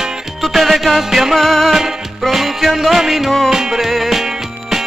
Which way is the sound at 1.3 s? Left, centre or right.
Centre.